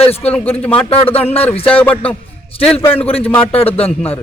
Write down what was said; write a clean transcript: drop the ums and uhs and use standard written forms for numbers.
High school గురించి మాట్లాడద్దు అంటున్నారు, విశాఖపట్నం స్టీల్ ప్లాంట్ గురించి మాట్లాడద్దు అంటున్నారు.